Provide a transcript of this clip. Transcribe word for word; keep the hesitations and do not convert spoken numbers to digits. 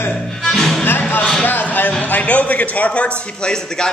Matt, uh, Spaz, I, I know the guitar parts he plays that the guy.